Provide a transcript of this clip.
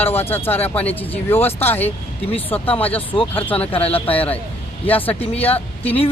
गाढवाचा चाऱ्या पाण्याची जी व्यवस्था आहे ती मी स्वतः माझ्या स्वखर्चानं करायला तयार आहे. यासाठी मी या तिन्ही.